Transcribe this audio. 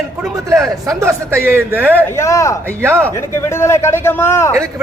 என் குடும்பத்துல சந்தோஷத்தை இழந்து, ஐயா, ஐயா, எனக்கு விடுதலை கிடைக்குமா? எனக்கு.